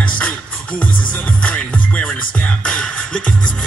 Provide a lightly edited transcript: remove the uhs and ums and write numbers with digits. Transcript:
Snoop. Who is his other friend who's wearing the sky blue? Look at this.